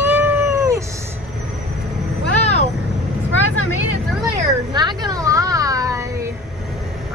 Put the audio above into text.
Wow, surprised I made it through there. Not gonna lie.